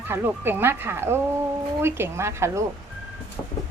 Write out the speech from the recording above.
ค่ะลูกเก่งมากค่ะ โอ้ยเก่งมากค่ะลูก